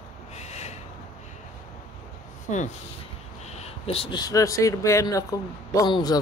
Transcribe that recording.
Let's see the bare knuckle bones of.